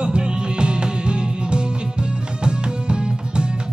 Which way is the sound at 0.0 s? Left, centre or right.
Right.